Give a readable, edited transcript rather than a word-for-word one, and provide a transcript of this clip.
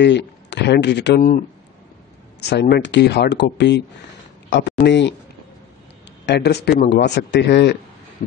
Hand written assignment की hard copy अपने address पे मंगवा सकते हैं।